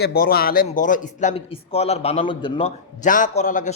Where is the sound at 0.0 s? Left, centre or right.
Left.